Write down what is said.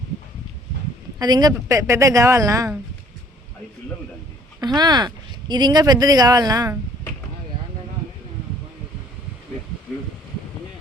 అది ఇంకా పెద్దగా కావాలనా? అవి పిల్లలు దానికి. ఆహా, ఇది ఇంకా పెద్దది కావాలనా?